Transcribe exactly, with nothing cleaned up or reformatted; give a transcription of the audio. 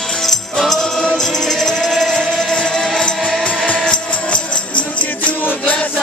Oh yeah. Look into a glass.